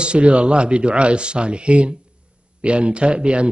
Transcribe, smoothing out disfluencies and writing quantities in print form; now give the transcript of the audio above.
إلى الله بدعاء الصالحين بأن.